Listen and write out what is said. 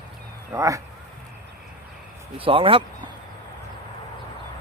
อีกสองนะครับ